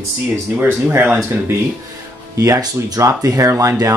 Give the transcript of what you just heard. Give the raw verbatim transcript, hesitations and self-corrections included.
See his new, where his new hairline's gonna be. He actually dropped the hairline down.